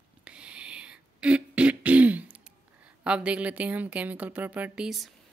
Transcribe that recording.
अब देख लेते हैं हम केमिकल प्रॉपर्टीज़।